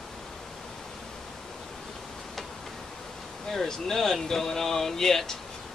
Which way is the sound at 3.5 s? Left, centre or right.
Centre.